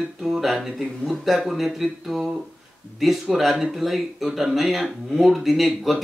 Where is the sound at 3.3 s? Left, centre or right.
Centre.